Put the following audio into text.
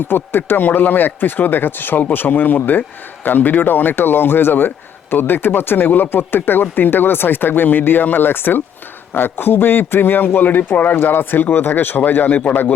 প্রত্যেকটা মডেল আমি এক পিস করে দেখাচ্ছি স্বল্প সময়ের মধ্যে, কারণ ভিডিওটা অনেকটা লং হয়ে যাবে। তো দেখতে পাচ্ছেন এগুলো প্রত্যেকটা করে তিনটা করে সাইজ থাকবে, মিডিয়াম, এল, এক্সেল। খুবই premium quality product, যারা সেল করে থাকে সবাই জানে প্রোডাক্টগুলো।